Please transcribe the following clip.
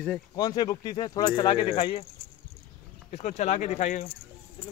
कौन से बुकटी से? थोड़ा चला के दिखाइए इसको, चला के दिखाइए।